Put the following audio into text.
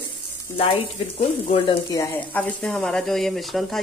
Light बिल्कुल golden किया है। अब इसमें हमारा जो ये मिश्रण था।